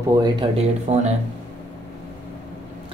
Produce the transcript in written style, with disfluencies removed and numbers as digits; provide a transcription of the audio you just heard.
Oppo A38 phone है।